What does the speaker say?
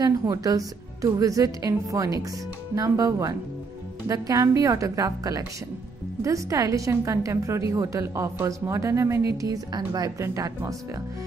And hotels to visit in Phoenix. Number 1. The Camby Autograph Collection. This stylish and contemporary hotel offers modern amenities and vibrant atmosphere.